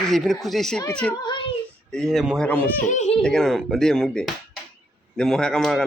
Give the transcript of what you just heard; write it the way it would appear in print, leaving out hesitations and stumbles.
এইপিনে খুজিছে পিঠিত, এইহে মহে কামুৰিছে। সেইকাৰণে দিয়ে মোক দে, দে মহে কামোৰাৰ কাৰণে।